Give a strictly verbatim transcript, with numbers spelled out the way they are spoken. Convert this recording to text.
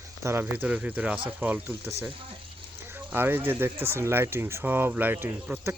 তারা ভিতরে ভিতরে আছে, ফল তুলতেছে। আর এই যে দেখতেছেন লাইটিং, সব লাইটিং প্রত্যেক।